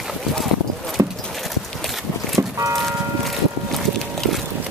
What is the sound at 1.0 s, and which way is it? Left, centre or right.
Clip-clop, right.